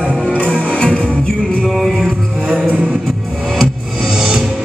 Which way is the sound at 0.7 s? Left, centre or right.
Left.